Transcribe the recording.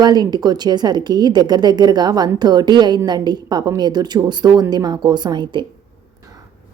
వాళ్ళ ఇంటికి వచ్చేసరికి దగ్గర దగ్గరగా 1:30 అయిందండి. పాపం ఎదురు చూస్తూ ఉంది మా కోసం అయితే.